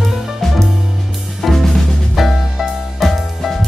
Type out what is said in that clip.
(no speech)